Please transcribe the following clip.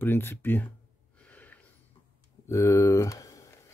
принципі,